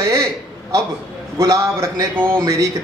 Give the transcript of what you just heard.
गए, अब गुलाब रखने को मेरी।